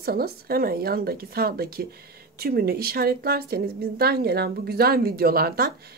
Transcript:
Hemen yanındaki sağdaki tümünü işaretlerseniz bizden gelen bu güzel videolardan